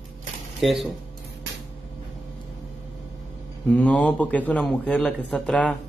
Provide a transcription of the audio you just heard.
Queso. No, porque es una mujer la que está atrás.